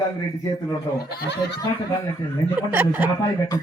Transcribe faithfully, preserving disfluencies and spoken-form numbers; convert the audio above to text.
రెడ్డి చేతులు ఉండవు. చచ్చిపోతే వాళ్ళంటే ఎందుకంటే నువ్వు శాపాలు పెట్ట.